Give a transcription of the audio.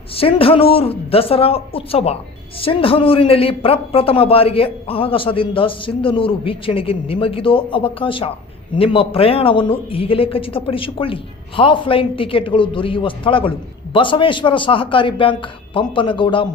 ಸಿಂಧನೂರ್ ದಸರಾ ಉತ್ಸವ. ಸಿಂಧನೂರಿನಲ್ಲಿ ಪ್ರಪ್ರಥಮ ಬಾರಿಗೆ ಆಗಸದಿಂದ ಸಿಂಧನೂರು ವೀಕ್ಷಣೆಗೆ ನಿಮಗಿದೋ ಅವಕಾಶ. ನಿಮ್ಮ ಪ್ರಯಾಣವನ್ನು ಈಗಲೇ ಖಚಿತಪಡಿಸಿಕೊಳ್ಳಿ. ಆಫ್ಲೈನ್ ಟಿಕೆಟ್ಗಳು ದೊರೆಯುವ ಸ್ಥಳಗಳು: ಬಸವೇಶ್ವರ ಸಹಕಾರಿ ಬ್ಯಾಂಕ್, ಪಂಪನಗೌಡ.